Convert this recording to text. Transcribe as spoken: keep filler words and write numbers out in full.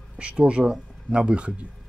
Что же на выходе?